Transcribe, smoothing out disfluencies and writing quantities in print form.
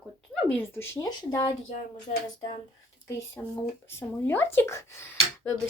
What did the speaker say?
От, ну, більш зручніше. Далі я йому зараз дам такий самольотик. Вибачте.